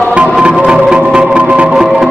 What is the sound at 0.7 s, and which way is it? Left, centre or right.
Music, centre.